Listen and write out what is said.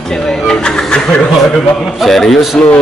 Serius lu?